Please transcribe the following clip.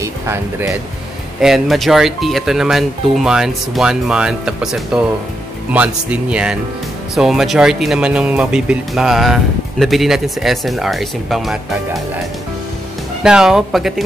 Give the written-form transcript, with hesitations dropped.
800. And majority, ito naman 2 months, 1 month, tapos ito months din yan. So, majority naman ng nabili natin sa S&R is yung pang matagalan. Now, pagdating